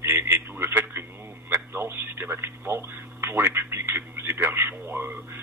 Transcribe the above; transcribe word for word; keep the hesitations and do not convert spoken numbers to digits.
Et, et d'où le fait que nous, maintenant, systématiquement, pour les publics que nous hébergeons euh,